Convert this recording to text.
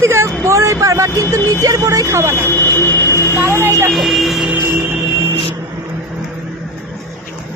থেকে বড়ই পারবা, কিন্তু নিচের বড়ই খাবা না, কারণ এই দেখো।